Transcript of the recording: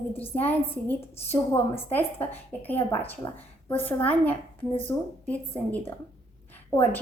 Відрізняється від всього мистецтва, яке я бачила. Посилання внизу під цим відео. Отже,